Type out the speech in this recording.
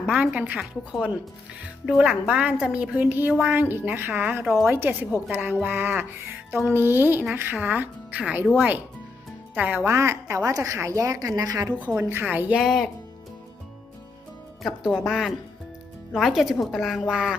บ้านกันค่ะทุกคน ดูหลังบ้านจะมีพื้นที่ว่างอีกนะคะ 176 ตารางวา ตรงนี้นะคะขายด้วย แต่ว่าจะขายแยกกันนะคะ ทุกคนขายแยก กับตัวบ้าน 176 ตารางวา